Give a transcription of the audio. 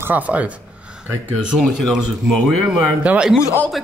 Gaaf uit. Kijk, zonnetje, dan is het mooier, maar... Ja, maar ik moet altijd